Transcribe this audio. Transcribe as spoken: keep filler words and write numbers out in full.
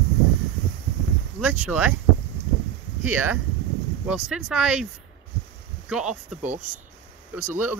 Literally, here, well, since I've got off the bus, it was a little